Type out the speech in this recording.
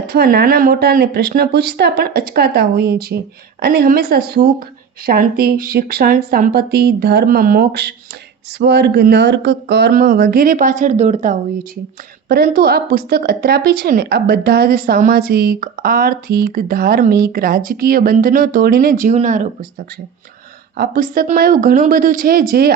અથવા નાના મોટાને પ્રશ્ન પૂછતા પણ અચકાતા હોઈએ છીએ અને હંમેશા સુખ, શાંતિ, શિક્ષણ, સંપત્તિ, ધર્મ, મોક્ષ, સ્વર્ગ, નર્ક, કર્મ વગેરે પાછળ દોડતા હોઈએ છીએ. પરંતુ આ પુસ્તક અત્રાપી છે ને આ બધા જ સામાજિક, આર્થિક, ધાર્મિક, રાજકીય બંધનો તોડીને જીવનારું પુસ્તક છે. આ પુસ્તકમાં એવું ઘણું બધું છે જે.